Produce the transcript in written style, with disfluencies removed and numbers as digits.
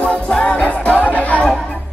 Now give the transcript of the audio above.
Turn the story out.